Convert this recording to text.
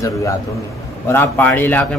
ज़रूरियात होंगी। और आप पहाड़ी इलाके।